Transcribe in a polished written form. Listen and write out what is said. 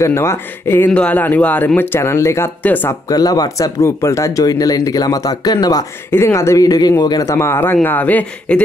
කරනවා. ඒ හින්දා ඔයාලා අනිවාර්යයෙන්ම channel එකත් sub කරලා WhatsApp group වලටත් join වෙලා ඉන්න කියලා මතක් කරනවා. ඉතින් අද වීඩියෝ එකෙන් ඔය ගැන තමයි අරන් ආවේ. ඉතින්.